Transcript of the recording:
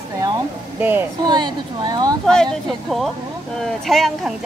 네. 소화에도 좋아요. 소화에도 좋고 자양강장.